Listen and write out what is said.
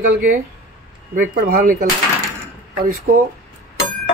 निकल के brake pad बाहर निकल और इसको।